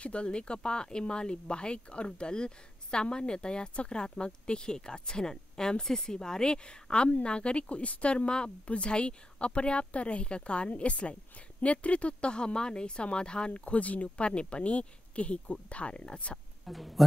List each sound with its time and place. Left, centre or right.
0.0 s speech: left
16.6 s speech: centre